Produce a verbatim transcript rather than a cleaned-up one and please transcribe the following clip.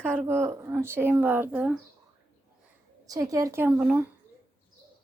Kargo şeyim vardı. Çekerken bunu.